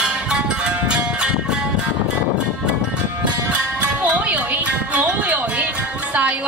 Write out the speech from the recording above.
もうよい、もうよい。さい。